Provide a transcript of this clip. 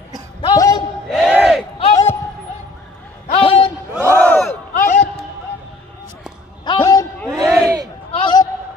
Down. Up. Down. Up. Down. Up.